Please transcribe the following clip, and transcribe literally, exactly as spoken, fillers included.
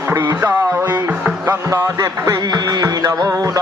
প্রীতায় Ganga দেব্যৈ Namo.